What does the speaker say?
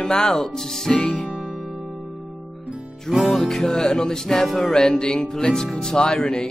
Out to sea. Draw the curtain on this never-ending political tyranny.